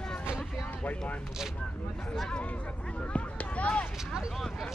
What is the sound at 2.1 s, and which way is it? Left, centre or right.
Speech, left.